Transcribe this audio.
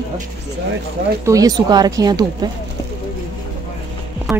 तो ये सुखा रखे हैं धूप में।